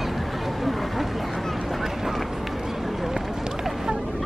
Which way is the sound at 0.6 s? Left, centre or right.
Centre.